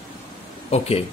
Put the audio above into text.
Okay.